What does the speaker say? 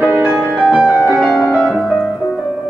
(no speech)